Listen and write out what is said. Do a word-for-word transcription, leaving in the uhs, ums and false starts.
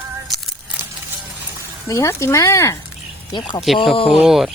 มีเฮาสิมาเก็บข้าวโพ เก็บข้าวโพด